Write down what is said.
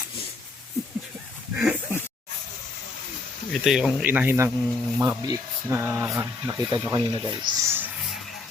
Ito yung inahin ng mga biik na nakita nyo kanina, guys.